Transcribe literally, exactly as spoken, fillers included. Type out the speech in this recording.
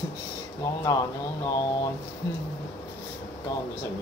ง่วงนอนง่วงนอน ก็รู้สึก